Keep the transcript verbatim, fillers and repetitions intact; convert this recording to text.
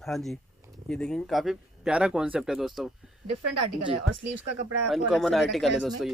हाँ जी, ये देखेंगे काफ़ी प्यारा कॉन्सेप्ट है दोस्तों। डिफरेंट आर्टिकल है और स्लीव्स का कपड़ा अनकॉमन आर्टिकल है दोस्तों।